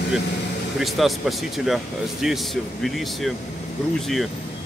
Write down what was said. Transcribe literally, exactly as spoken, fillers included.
Христа Спасителя здесь, в Тбилиси, в Грузии.